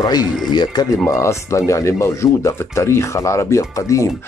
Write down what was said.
هي كلمة أصلا يعني موجودة في التاريخ العربي القديم.